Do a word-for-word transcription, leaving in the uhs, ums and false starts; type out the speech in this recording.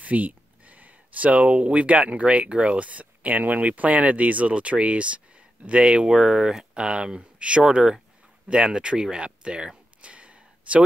Feet. So we've gotten great growth, and when we planted these little trees, they were um, shorter than the tree wrap there. So.